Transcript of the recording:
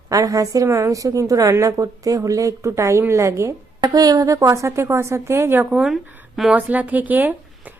আর হাঁসের মাংস কিন্তু রান্না করতে হলে একটু টাইম লাগে। দেখো, এভাবে কষাতে কষাতে যখন মশলা থেকে